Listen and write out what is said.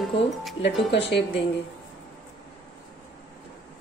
इनको लड्डू का शेप देंगे।